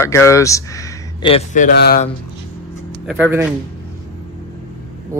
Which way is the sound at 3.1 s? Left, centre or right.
Centre.